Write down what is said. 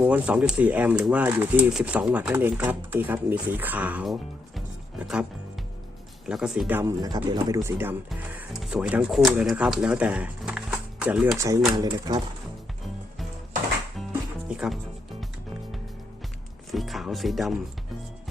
โวลต์ 2.4 แอมป์หรือว่าอยู่ที่ 12 วัตต์นั่นเองครับ นี่ครับ มีสีขาว นะครับ แล้วก็สีดำนะครับ เดี๋ยวเราไปดูสีดำ สวยทั้งคู่เลยนะครับ แล้วแต่ จะเลือกใช้งานเลยนะครับ นี่ครับ สีขาวสีดำ